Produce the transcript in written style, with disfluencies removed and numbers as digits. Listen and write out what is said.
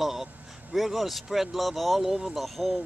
Love. We're going to spread love all over the whole